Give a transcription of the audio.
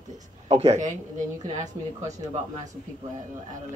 This. Okay. Okay, and then you can ask me the question about Massapequa at a